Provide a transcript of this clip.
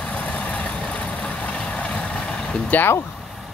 Tìm cháo.